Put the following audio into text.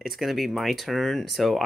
It's going to be my turn, so